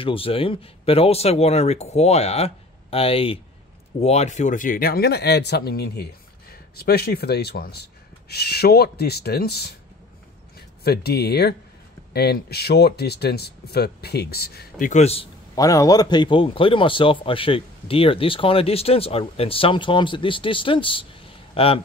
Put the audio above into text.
Zoom, but also want to require a wide field of view. Now I'm going to add something in here, especially for these ones. Short distance for deer and short distance for pigs, because I know a lot of people, including myself, I shoot deer at this kind of distance and sometimes at this distance.